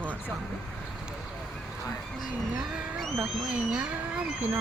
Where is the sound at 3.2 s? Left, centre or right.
Centre.